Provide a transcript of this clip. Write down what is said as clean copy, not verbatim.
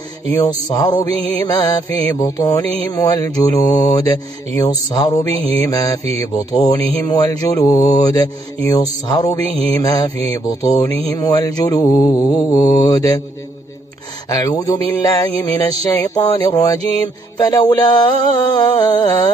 يصهر به ما في بطونهم والجلود. يصهر به ما في بطونهم والجلود. يصهر به ما في بطونهم والجلود. أعوذ بالله من الشيطان الرجيم. فلولا.